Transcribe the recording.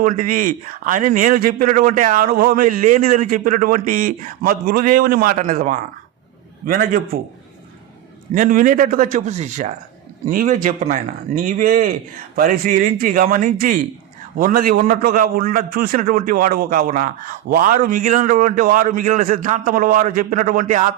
అని నేను చెప్పినటువంటి ఆ అనుభవమే లేనిదని చెప్పినటువంటి మద్గురుదేవుని మాట నిజమా? వినజెప్పు, నేను వినేటట్టుగా చెప్పు శిష్య, నీవే చెప్పు నాయన, నీవే పరిశీలించి గమనించి ఉన్నది ఉన్నట్లుగా చూసినటువంటి వాడువు కావున వారు మిగిలిన సిద్ధాంతముల వారు చెప్పినటువంటి.